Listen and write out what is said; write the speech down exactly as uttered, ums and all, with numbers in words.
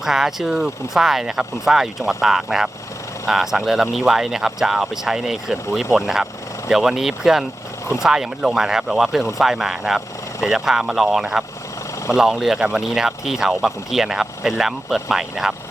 ค้าชื่อคุณฝ้ายนะครับ คุณฝ้ายอยู่จังหวัดตากนะครับ อ่าสั่งเรือลำนี้ไว้นะครับ จะเอาไปใช้ในเขื่อนภูมิพลนะครับ เดี๋ยววันนี้เพื่อนคุณฝ้ายยังไม่ลงมานะครับแต่ว่าเพื่อนคุณฝ้ายมานะครับ เดี๋ยวจะพามาลองนะครับ มาลองเรือกันวันนี้นะครับ ที่แถวบางขุนเทียนนะครับ เป็นแรมป์เปิดใหม่นะครับ